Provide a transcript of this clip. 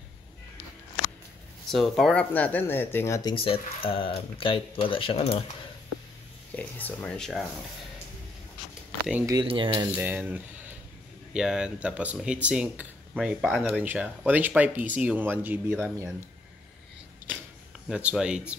So, power up natin. Ito yung ating set. Kahit wala siyang ano. Okay, so meron siyang ito yung grill niya, and then yan, tapos may heatsink, may paa na rin siya. Orange Pi PC, yung 1 GB RAM yan. That's why it's